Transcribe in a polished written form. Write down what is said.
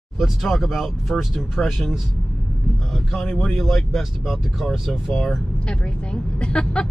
Let's talk about first impressions. Connie, what do you like best about the car so far? Everything.